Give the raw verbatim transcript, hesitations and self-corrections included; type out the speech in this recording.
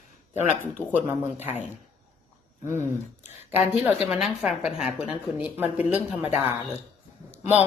สำหรับทุกๆคนมาเมืองไทย อืม การที่เราจะมานั่งฟังปัญหาคนนั้นคนนี้ มันเป็นเรื่องธรรมดาเลย มอง